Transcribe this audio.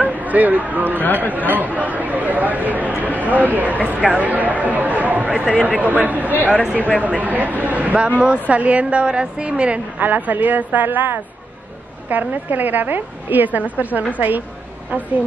Sí, ahorita, no, no. Ah, pescado. Oye, pescado. Está bien rico. Bueno, ahora sí voy a comer. Vamos saliendo ahora sí, miren, a la salida están las carnes que le grabé y están las personas ahí haciendo.